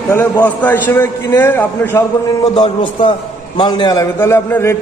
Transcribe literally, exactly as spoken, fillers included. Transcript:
তাহলে বস্তা হিসেবে কিনে আপনি সর্বনিম্ন দশ বস্তা মাল নেওয়া লাগবে, তাহলে আপনার রেট।